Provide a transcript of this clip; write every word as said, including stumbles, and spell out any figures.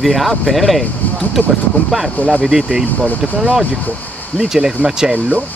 Servirà per tutto questo comparto. Là vedete il polo tecnologico, lì c'è l'ex macello.